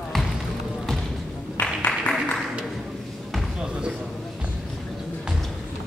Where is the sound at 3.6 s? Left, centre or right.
Centre.